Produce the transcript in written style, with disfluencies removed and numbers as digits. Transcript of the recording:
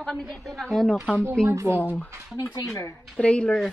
Kami dito na Ano, camping bong. Kaming trailer. Trailer.